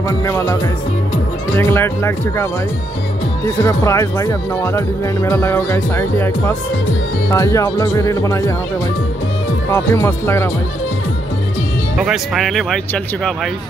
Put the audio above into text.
बनने वाला guys, ring light लग चुका है भाई। 30 रुपये प्राइस भाई। अब नवादा डिज्नीलैंड मेला लगा हुआ गाइस ITI के पास। आइए आप लोग भी रील बनाइए यहाँ पे भाई, काफ़ी मस्त लग रहा है भाई। तो गाइस फाइनली भाई चल चुका भाई।